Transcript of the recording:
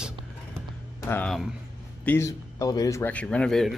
These elevators were actually renovated.